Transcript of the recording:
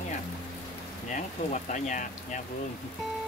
Nha. Nhãn thu hoạch tại nhà, nhà vườn.